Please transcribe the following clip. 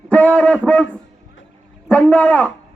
JRS bulls Jangala.